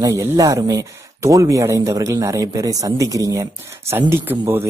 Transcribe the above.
எல்லாருமே தோல்வி அடைந்தவர்கள் நிறைய பேரை சந்திக்கிறீங்க. சந்திக்கும் போது